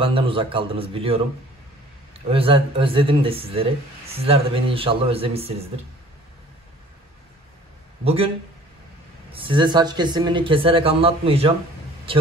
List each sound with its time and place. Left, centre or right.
0.0 s speech: centre
8.0 s speech: centre
9.3 s a man's voice: centre